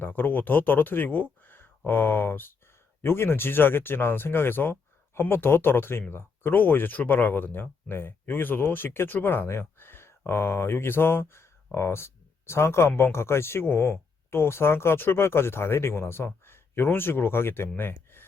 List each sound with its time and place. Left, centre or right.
0.0 s speech: left